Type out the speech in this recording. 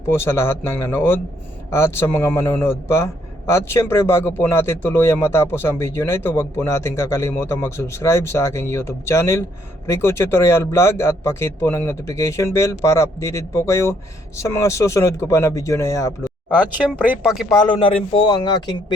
Po sa lahat ng nanood at sa mga manonood pa. At syempre, bago po natin tuluyan matapos ang video na ito, huwag po natin kakalimutan mag-subscribe sa aking YouTube channel, Rico Tutorial Vlog, at pakit po ng notification bell para updated po kayo sa mga susunod ko pa na video na i-upload. At syempre, pakipollow na rin po ang aking